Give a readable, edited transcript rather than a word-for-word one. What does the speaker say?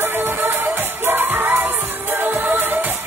Your eyes.